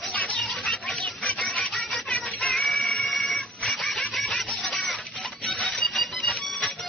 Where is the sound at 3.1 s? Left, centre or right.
Centre.